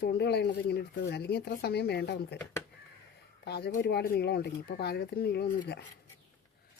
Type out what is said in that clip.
തൊണ്ട് കളയണത് ഇങ്ങനെ എടുത്തത്. അല്ലെങ്കിൽ ഇത്ര സമയം വേണ്ട നമുക്ക്. പാചകം ഒരുപാട് നീളം ഉണ്ടെങ്കിൽ. ഇപ്പോൾ പാചകത്തിന് നീളമൊന്നുമില്ല.